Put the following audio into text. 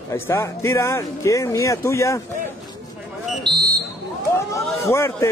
Ahí está, tira, ¿quién? Mía, tuya. Fuerte.